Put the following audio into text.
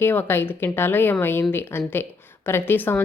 ఒక 5 క్వింటాలో ఏమో అయ్యింది అంతే. ప్రతి సంవత్సరం.